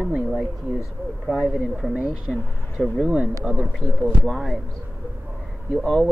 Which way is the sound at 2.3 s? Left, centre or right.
Centre.